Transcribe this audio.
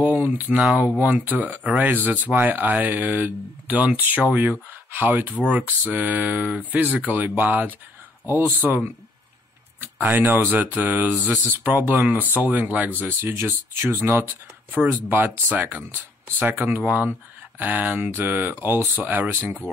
Won't now want to erase, that's why I don't show you how it works physically, but also I know that this is problem solving like this. You just choose not first but second one, and also everything works.